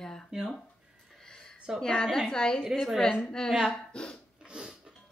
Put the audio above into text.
You know? So but Yeah, that's why it's anyway, it is what it is. Different. Yeah.